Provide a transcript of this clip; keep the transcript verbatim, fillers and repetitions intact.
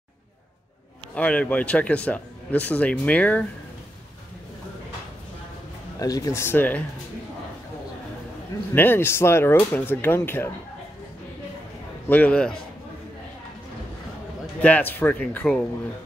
All right, everybody, check this out. This is a mirror, as you can see. And then you slide her open, it's a gun cabinet. Look at this. That's freaking cool, man.